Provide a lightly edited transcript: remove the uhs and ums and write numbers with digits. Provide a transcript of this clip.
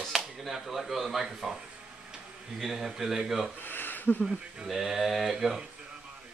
You're gonna have to let go of the microphone. You're gonna have to let go. Let go.